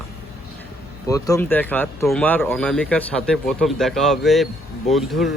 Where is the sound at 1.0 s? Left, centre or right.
Centre.